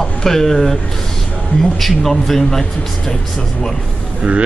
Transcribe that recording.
Up mooching on the United States as well.